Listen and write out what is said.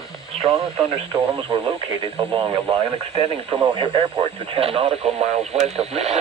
Strong thunderstorms were located along a line extending from O'Hare Airport to 10 nautical miles west of Midland.